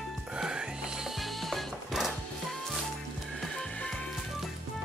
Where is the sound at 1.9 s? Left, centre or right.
Centre.